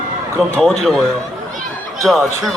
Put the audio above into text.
그럼 더 어지러워요. 자, 출발.